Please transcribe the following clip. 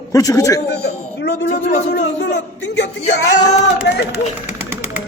그렇지, 그렇지. 눌러, 눌러, 눌러, 눌러, 눌러. 띵겨, 띵겨. 아, 네.